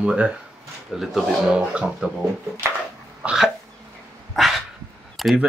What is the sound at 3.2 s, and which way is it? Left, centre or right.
Cough, centre.